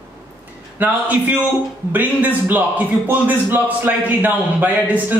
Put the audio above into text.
Now if you bring this block, if you pull this block slightly down by a distance